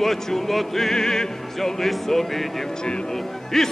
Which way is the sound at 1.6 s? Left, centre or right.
Centre.